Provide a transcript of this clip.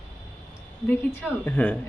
দেখিছো? হ্যাঁ।